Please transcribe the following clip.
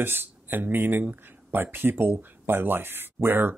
And meaning, by people, by life, where